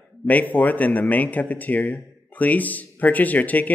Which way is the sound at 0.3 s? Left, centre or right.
Left.